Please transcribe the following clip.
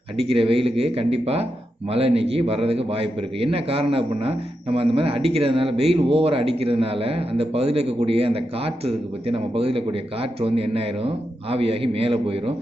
அடிக்கிற வெயிலுக்கு கண்டிப்பாக மழை இன்னைக்கு வர்றதுக்கு வாய்ப்பு இருக்குது. என்ன காரணம் அப்படின்னா, நம்ம அந்த மாதிரி அடிக்கிறதுனால, வெயில் ஓவராக அடிக்கிறதுனால அந்த பகுதியில் இருக்கக்கூடிய அந்த காற்று இருக்குது பற்றி, நம்ம பகுதியில் இருக்கக்கூடிய காற்று வந்து என்ன ஆயிரும், ஆவியாகி மேலே போயிடும்.